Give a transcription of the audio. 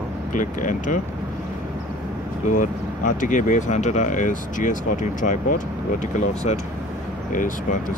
Click enter. The RTK base antenna is GS14 tripod. Vertical offset is 0.3.